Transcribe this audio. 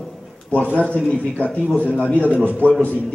por ser significativos en la vida de los pueblos indígenas.